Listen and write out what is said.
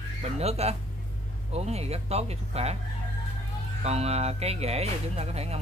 Bình nước á, uống thì rất tốt cho sức khỏe. Còn cái rễ thì chúng ta có thể ngâm.